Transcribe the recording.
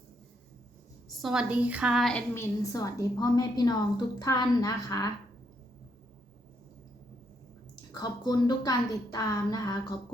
สวัสดีค่ะแอดมิน สวัสดีพ่อแม่พี่น้องทุกท่านนะคะ ขอบคุณทุกการติดตามนะคะ ขอบ